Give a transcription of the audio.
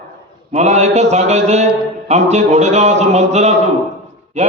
मला एकच सांगायचंय, आमचे घोडेगाव असो, मंचर असो, या.